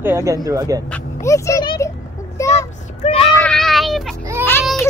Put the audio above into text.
Okay, again, Drew, again. Subscribe and